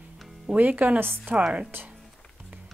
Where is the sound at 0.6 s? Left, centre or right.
Right.